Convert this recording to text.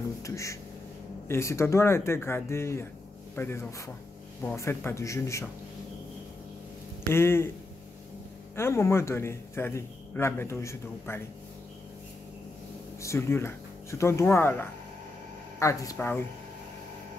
Nous touche. Et cet endroit-là était gardé par des enfants, bon, en fait, par des jeunes gens. Et à un moment donné, c'est-à-dire, là maintenant, je suis de vous parler, ce lieu-là, cet endroit-là a disparu.